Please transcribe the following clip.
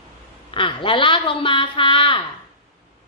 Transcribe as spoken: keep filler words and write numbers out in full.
อ่ะแล้วลากลงมาค่ะ